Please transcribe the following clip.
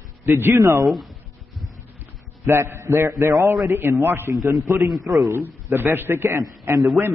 Did you know that they're already in Washington putting through the best they can? And the women